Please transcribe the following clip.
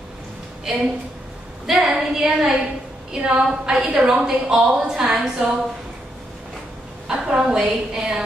And then in the end, I eat the wrong thing all the time, so I put on weight. And